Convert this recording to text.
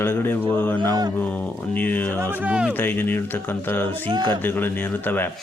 ಕೆಳಗಡೆ ನಾವು ಭೂಮಿ ತಾಯಿಗೆ ನೀಡತಕ್ಕಂಥ ಸಿಹಿ ಖಾದ್ಯಗಳೇನಿರ್ತವೆ.